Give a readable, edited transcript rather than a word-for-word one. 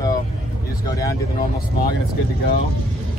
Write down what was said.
So you just go down, do the normal smog, and it's good to go.